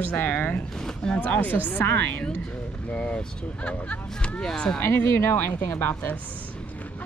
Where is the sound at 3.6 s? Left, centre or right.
Left.